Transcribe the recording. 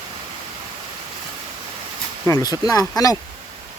No, lusot na. Ano?